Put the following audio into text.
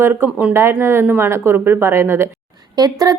ഉണ്ടായിരുന്നതെന്നുമാണ് കുറിപ്പിൽ പറയുന്നത്. എത്ര.